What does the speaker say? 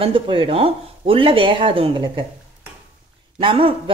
வந்து போயிடும், உள்ள வேகாது உங்களுக்கு. நாம.